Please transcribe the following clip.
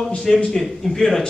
Islamiske imperier, der.